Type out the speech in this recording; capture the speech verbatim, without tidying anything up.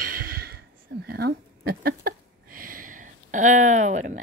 Somehow. Oh, what a mess.